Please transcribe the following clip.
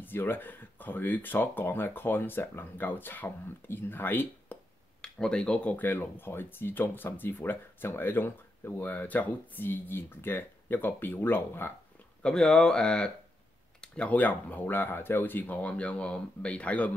至到咧佢所講嘅 concept 能夠沉澱喺我哋嗰個嘅腦海之中，甚至乎咧成為一種即係好自然嘅一個表露嚇。咁樣有好有唔好啦嚇，即係好似我咁樣，我未睇過。